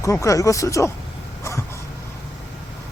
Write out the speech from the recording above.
그럼 그냥 이거 쓰죠.